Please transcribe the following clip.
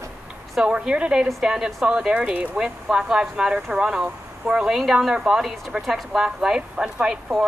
So we're here today to stand in solidarity with Black Lives Matter Toronto, who are laying down their bodies to protect Black life and fight for